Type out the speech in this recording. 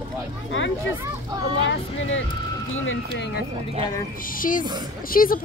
I'm just a last minute demon thing I threw together. She's a